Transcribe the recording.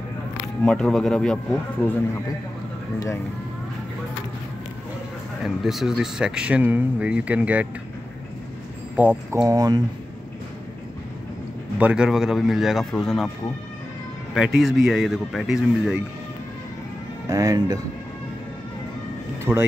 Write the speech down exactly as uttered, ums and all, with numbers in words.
मटर वगैरह भी आपको फ्रोज़न यहाँ पे मिल जाएंगे। And this is the section where you can get popcorn, burger वगैरह भी मिल जाएगा फ्रोज़न आपको। पैटीज़ भी है, ये देखो पैटीज़ भी मिल जाएगी। एंड थोड़ा।